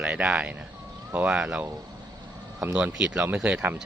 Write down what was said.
รายได้นะ เพราะว่าเรา คำนวณผิดเราไม่เคยทำ